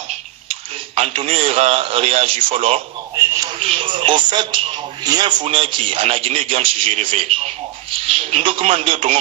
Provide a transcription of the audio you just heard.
Antonio xa réagi fɔlɔ. Au fait, ɲɛ fu nɛ ki, a na Guinée Games gérer fe. N document nde tongo.